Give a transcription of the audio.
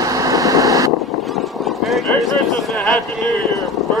Merry Christmas and a Happy New Year.